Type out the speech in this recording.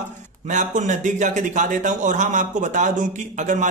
मैं आपको नजदीक जाके दिखा देता हूं। और हाँ, मैं आपको बता दूं कि अगर मान